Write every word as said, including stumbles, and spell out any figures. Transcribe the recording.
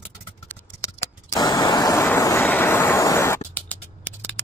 (no speech)